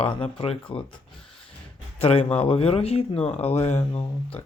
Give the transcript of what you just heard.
Наприклад. 3 маловірогідно, але ну так.